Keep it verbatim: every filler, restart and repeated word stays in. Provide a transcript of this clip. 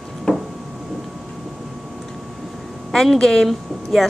End game. Yes.